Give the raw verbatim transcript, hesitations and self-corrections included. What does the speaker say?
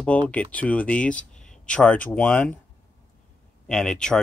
Get two of these, charge one, and it charges.